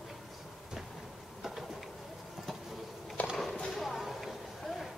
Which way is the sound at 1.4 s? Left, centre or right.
Centre.